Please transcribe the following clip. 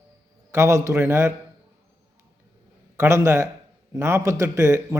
காவல்துறையினர் கடந்த 48 மணி.